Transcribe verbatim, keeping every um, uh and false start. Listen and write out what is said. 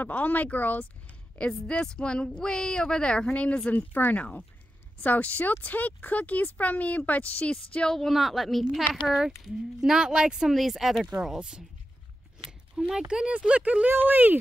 Of all my girls is this one way over there. Her name is Inferno. So she'll take cookies from me, but she still will not let me pet her. Not like some of these other girls. Oh my goodness, look at Lily.